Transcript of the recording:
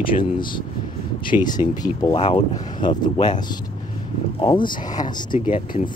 Regions, chasing people out of the West. All this has to get confronted.